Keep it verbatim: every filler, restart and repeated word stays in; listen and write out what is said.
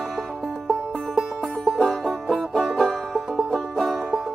(no speech)